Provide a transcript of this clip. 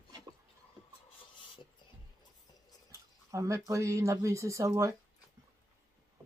Kami po'y nabisi sa work.